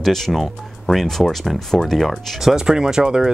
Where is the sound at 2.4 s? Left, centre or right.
Centre.